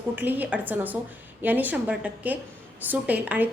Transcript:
कुठलीही अडचण असो, यांनी 100% सुटेल आणि.